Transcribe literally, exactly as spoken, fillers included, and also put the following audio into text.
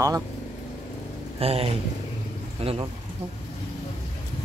Lắm. Hey, nó nó.